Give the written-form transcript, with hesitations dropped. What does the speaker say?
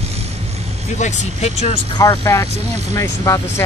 If you'd like to see pictures, Carfax, any information about this